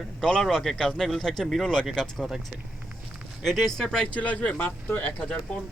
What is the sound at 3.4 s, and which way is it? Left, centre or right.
Speech, centre.